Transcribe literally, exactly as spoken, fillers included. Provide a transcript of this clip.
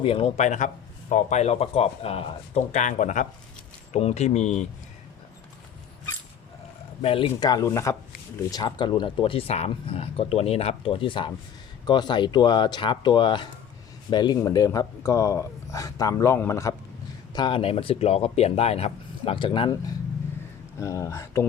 เหวี่ยงลงไปนะครับ ต่อไปเราประกอบอตรงกลางก่อนนะครับ ตรงที่มี แบริ่งการุนนะครับ หรือชาร์ปการุนตัวที่สามก็ตัวนี้นะครับ ตัวที่สามก็ใส่ตัวชาร์ปตัว แบริ่งเหมือนเดิมครับ ก็ตามร่องมันครับ ถ้าอันไหนมันสึกหรอก็เปลี่ยนได้นะครับ หลังจากนั้น ตรง